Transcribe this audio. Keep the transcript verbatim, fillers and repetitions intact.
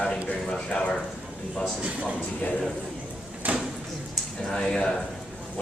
Driving during rush hour and buses clumped together. And I uh,